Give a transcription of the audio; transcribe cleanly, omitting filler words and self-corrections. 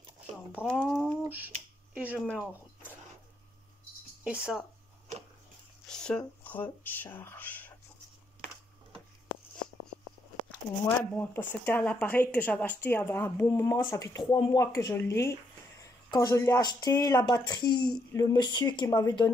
J'embranche et je mets en route. Et ça se recharge. Au moins, bon, c'était un appareil que j'avais acheté il y avait un bon moment, ça fait 3 mois que je l'ai. Quand je l'ai acheté, la batterie, le monsieur qui m'avait donné